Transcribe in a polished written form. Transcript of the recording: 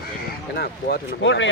ஏன்னா கோர்ட்டு நம்ம.